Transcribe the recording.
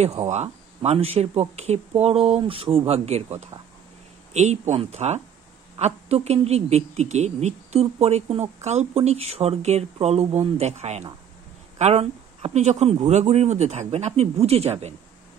হওয়া মানুষের পক্ষে পরম সৌভাগ্যের কথা। এই পন্থা আত্মকেন্দ্রিক ব্যক্তিকে মৃত্যুর পরে কোনো কাল্পনিক স্বর্গের প্রলোভন দেখায় না। কারণ আপনি যখন ঘোরাঘুরির মধ্যে থাকবেন, আপনি বুঝে যাবেন।